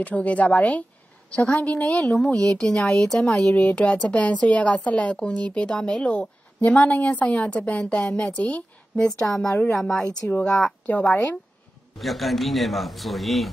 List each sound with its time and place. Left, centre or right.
0.0 s speech: centre
8.9 s speech: centre
12.0 s a man's voice: centre